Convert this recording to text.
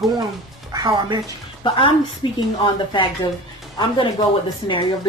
Going how I met you. But I'm speaking on the fact of, I'm going to go with the scenario of the